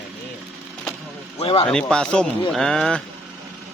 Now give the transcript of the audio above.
อันนี้ปลาส้ม